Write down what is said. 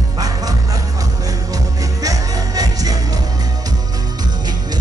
Maar van dat wachten word ik wel een beetje moe. Ik wil.